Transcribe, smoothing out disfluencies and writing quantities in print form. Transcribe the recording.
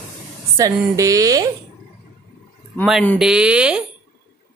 Sunday, Monday.